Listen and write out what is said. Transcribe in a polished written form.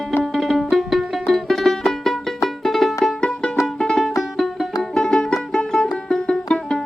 (no speech)